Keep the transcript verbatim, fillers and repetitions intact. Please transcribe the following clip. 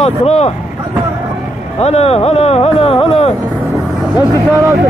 روح. هلا هلا هلا هلا. كم سياراتك؟